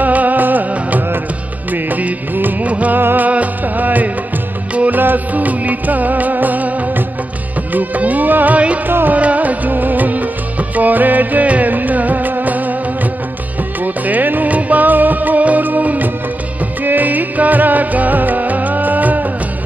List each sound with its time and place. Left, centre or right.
0.0 s music: right
2.6 s music: right
3.0 s music: right
3.3 s music: right
9.2 s music: right
10.8 s music of bollywood: right
13.8 s music: right